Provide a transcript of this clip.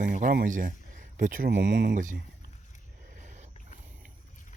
그러면 이제 배추를 못 먹는 거지.